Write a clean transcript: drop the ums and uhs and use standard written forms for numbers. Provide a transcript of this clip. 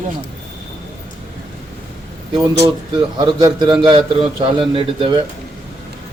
ಈ ಒಂದು ಹರ್ ಘರ್ ತಿರಂಗ ಯಾತ್ರೆಯನ್ನು ಚಾಲನೆ ನೀಡಿದ್ದೇವೆ.